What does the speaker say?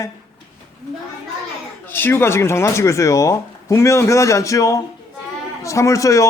시우가 지금 장난치고 있어요. 분모는 변하지 않지요? 3을 써요.